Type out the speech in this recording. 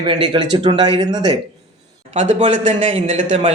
വേണ്ടി കളിച്ചിട്ടുണ്ടായിരുന്നത്. അതുപോലെ തന്നെ ഇന്നലത്തെ.